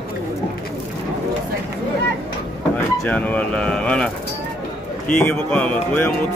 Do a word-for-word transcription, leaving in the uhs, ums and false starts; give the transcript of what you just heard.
Ay jonivorlar, mana keyingi buqamiz. Bu ham.